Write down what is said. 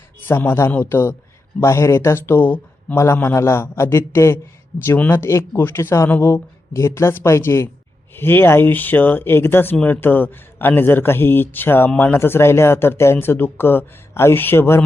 समाधान होतं. बाहेर येताच तो मला म्हणाला, आदित्य, जीवनात एक गोष्टीचा अनुभव घेतलाच पाहिजे. हे आयुष्य एकदाच मिळतं आणि जर काही इच्छा मनातच राहिल्या तर त्यांचं दुःख आयुष्यभर.